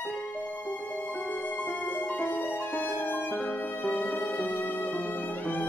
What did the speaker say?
(no speech)